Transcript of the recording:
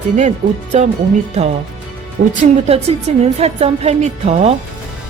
5.5m, 5층부터 7층은 4.8m,